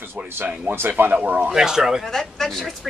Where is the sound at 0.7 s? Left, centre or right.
Right.